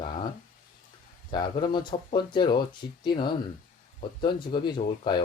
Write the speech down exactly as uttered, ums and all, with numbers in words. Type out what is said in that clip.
자, 그러면 첫 번째로 쥐띠는 어떤 직업이 좋을까요?